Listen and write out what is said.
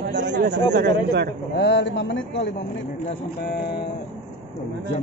Ya, sebentar, sebentar. 5 menit kok, 5 menit, nggak sampai.